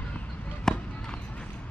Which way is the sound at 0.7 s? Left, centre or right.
Centre.